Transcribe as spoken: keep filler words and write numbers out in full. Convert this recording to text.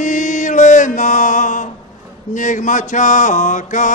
Milena, nech ma čaká.